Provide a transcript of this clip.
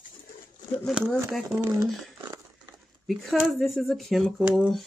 Put my gloves back on. Because this is a chemical.